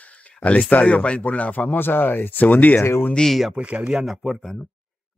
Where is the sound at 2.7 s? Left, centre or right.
Left.